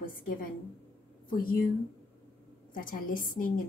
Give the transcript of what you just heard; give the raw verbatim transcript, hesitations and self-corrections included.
Was given for you that are listening and